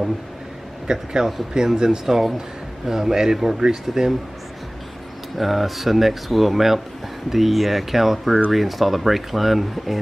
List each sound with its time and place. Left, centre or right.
0.8 s speech: centre
5.4 s speech: centre